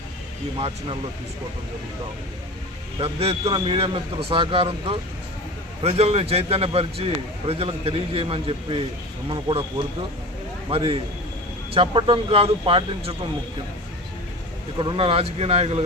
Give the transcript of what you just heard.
ఈ మార్చి నెలలో తీసుకోవటం జరుగుతూ ఉంది. పెద్ద ఎత్తున మీడియా మిత్రుల సహకారంతో ప్రజల్ని చైతన్యపరిచి ప్రజలకు తెలియజేయమని చెప్పి మిమ్మల్ని కూడా కోరుతూ, మరి చెప్పటం కాదు పాటించటం ముఖ్యం. ఇక్కడున్న రాజకీయ నాయకులు.